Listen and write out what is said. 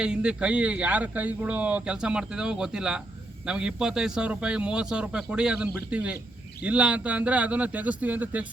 ಹಿಂದೆ ಕೈ ಯಾರ ಕೈಗಳು ಕೆಲಸ ಮಾಡ್ತಿದ್ದಾವೋ ಗೊತ್ತಿಲ್ಲ. ನಮ್ಗೆ 25,000 ರೂಪಾಯಿ, 30,000 ರೂಪಾಯಿ ಕೊಡಿ, ಅದನ್ನು ಬಿಡ್ತೀವಿ, ಇಲ್ಲ ಅಂತ ಅಂದರೆ ಅದನ್ನು ತೆಗೆಸ್ತೀವಿ ಅಂತ. ತೆಗ್ಸಿ.